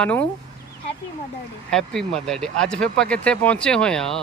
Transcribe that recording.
نوں Happy Mother Day. Happy Mother Day. اج فیر آپاں کتھے پہنچے ہوئے آ؟